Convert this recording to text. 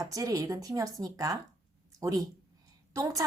잡지를 읽은 팀이 없으니까 우리 똥차.